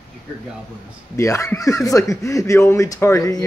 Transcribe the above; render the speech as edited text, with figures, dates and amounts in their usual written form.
Your goblins. Yeah, it's like the only target.